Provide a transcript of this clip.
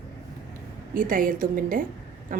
ഈ തയ്യൽ തുമ്പിന്റെ.